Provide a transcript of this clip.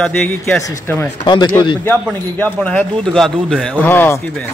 देगी क्या सिस्टम है। हाँ देखो जी, ज्ञापन की ज्ञापन है, दूध का दूध है और भैंस की भैंस।